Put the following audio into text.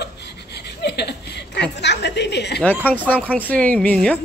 ខាងស្ដាំនៅទីនេះ ខាងស្ដាំខាងស្វេងមានញ។